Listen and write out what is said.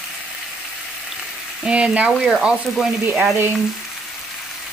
And now we are also going to be adding